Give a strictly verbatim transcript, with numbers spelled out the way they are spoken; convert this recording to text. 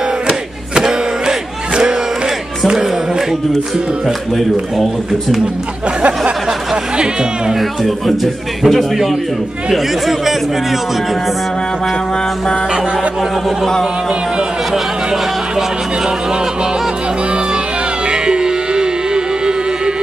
Somebody I hope will do a supercut later of all of the tuning that John Louder did. And just put it Just the on audio. YouTube. Yeah, YouTube has video limits.